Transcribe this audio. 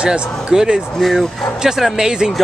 Just good as new. Just an amazing dog.